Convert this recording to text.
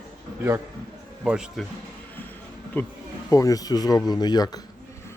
Як бачите, тут повністю зроблено як.